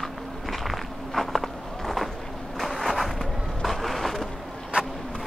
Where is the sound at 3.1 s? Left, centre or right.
Centre.